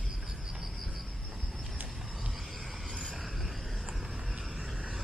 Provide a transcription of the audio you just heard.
(no speech)